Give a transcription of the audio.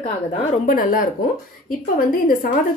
தான் ரொம்ப நல்லா இருக்கும். இப்போ வந்து இந்த சாதத்தை